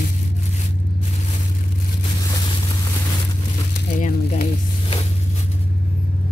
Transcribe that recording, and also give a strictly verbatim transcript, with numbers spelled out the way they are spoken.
Ayan guys.